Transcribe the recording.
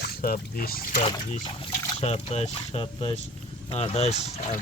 26, 26, 27, 27, 28।